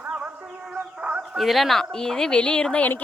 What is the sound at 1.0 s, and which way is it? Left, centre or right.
Chicken, centre.